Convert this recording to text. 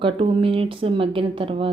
ఒక 2 మినిట్స్ మగ్గిన తర్వాత.